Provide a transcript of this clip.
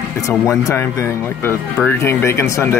It's a one-time thing, like the Burger King Bacon Sundae.